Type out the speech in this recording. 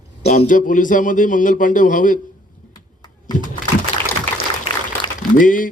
तर आमच्या पोलिसामध्ये मंगल पांडे व्हावेत. मी.